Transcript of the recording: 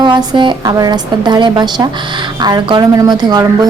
আছে, আবার রাস্তার ধারে বাসা, আর গরমের মধ্যে গরম বয়ে।